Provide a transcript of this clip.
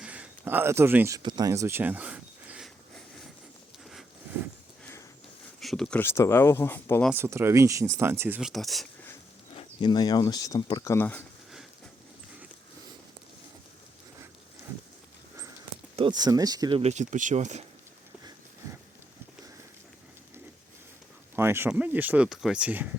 Але то вже інше питання, звичайно. Щодо кришталевого палацу треба в інші інстанції звертатися. І наявності там паркана. Тут синички люблять відпочивати. А і що, ми дійшли до такої цієї.